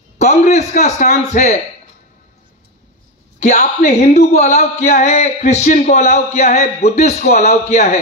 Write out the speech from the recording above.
कांग्रेस का स्टांस है कि आपने हिंदू को अलाउ किया है, क्रिश्चियन को अलाउ किया है, बुद्धिस्ट को अलाउ किया है।